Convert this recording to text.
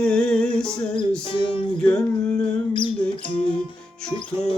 Sevsin gönlümdeki şu.